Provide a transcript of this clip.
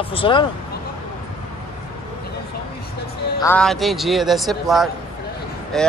Funcionando? Ah, entendi. Deve ser placa. É.